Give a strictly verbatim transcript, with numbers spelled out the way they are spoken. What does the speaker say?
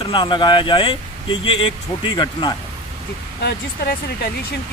ना लगाया जाए कि ये एक छोटी घटना है। जी, जिस तरह से रिटेलिएशन।